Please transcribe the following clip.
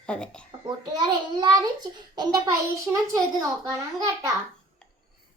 അതെ. കൂട്ടുകാരെല്ലാരും എന്റെ പരീക്ഷണം ചെയ്ത് നോക്കണം കേട്ടോ.